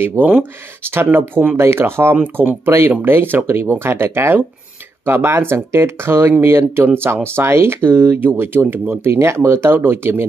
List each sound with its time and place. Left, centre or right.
0.2 s speech: right
0.8 s speech: right
3.4 s speech: right